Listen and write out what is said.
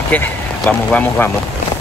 Que vamos, vamos, vamos.